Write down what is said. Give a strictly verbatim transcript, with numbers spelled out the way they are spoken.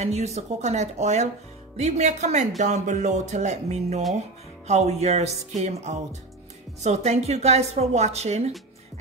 And use the coconut oil. Leave me a comment down below to let me know how yours came out. So thank you guys for watching.